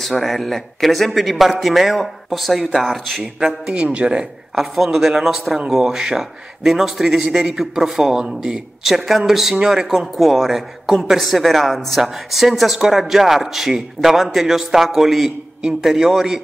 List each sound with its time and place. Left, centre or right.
0.0 s speech: centre
3.3 s a man's voice: centre
4.6 s a man's voice: centre